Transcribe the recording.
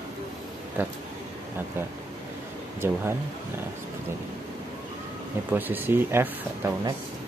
Kita agak jauhan. Nah, seperti ini. Ini posisi F atau neck.